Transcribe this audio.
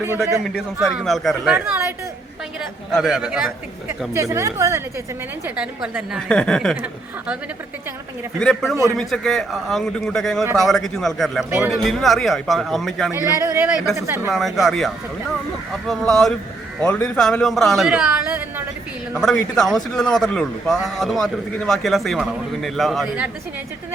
ഇങ്ങോട്ടൊക്കെ മിണ്ടി സംസാരിക്കുന്ന ആൾക്കാരല്ലേ? ഒരുപാട് നാളായിട്ട് ഭയങ്കര ചേച്ചമ്മേനെ പോലെ തന്നെ, ചേച്ചമ്മേനെയും ചേട്ടാനും പോലെ തന്നെയാണ്. അപ്പൊ പിന്നെ പ്രത്യേകിച്ച് ഞങ്ങൾ ഭയങ്കര ഇവരെപ്പോഴും ഒരുമിച്ചൊക്കെ അങ്ങോട്ടും ഇങ്ങോട്ടൊക്കെ ഞങ്ങൾ ട്രാവലൊക്കെ ചെയ്യുന്ന ആൾക്കാരല്ലേ? അപ്പോൾ ലിനിന് അറിയാം, ഇപ്പൊ അമ്മയ്ക്കാണെങ്കിലും എല്ലാരും ഒരേ എന്റെ സിസ്റ്ററിനാണെങ്കിലും അറിയാം. പിന്നെ അപ്പൊ നമ്മൾ ആ ഒരു ഓൾറെഡി ഒരു ഫാമിലി മെമ്പർ ആണല്ലോ. ഒരാള് എന്നുള്ളൊരു ഫീൽ. നമ്മുടെ വീട്ടിൽ താമസിച്ചിട്ടില്ലെന്ന് മാത്രമല്ലേ ഉള്ളൂ. അപ്പൊ അത് മാറ്റി നിർത്തി കഴിഞ്ഞാൽ ബാക്കിയെല്ലാം സെയിം ആണ്. അതുകൊണ്ട് പിന്നെ എല്ലാ അടുത്ത ശനിയാഴ്ച.